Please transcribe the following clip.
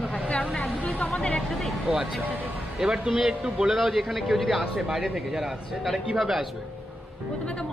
কারণ দুটোই তো আমাদের একসাথে। ও আচ্ছা, এবার তুমি একটু বলে দাও যে এখানে কেউ যদি আসে বাইরে থেকে যারা আসছে তারা কিভাবে আসবে? প্রথমে তো।